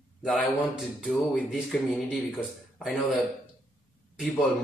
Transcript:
That I want to do with this community, because I know that people